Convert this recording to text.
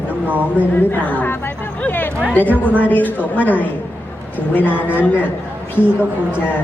น้องๆด้วยรู้หรือเปล่า และถ้าบุญมาเรียนจบเมื่อไหร่ถึงเวลานั้นน่ะ พี่ก็คงจะ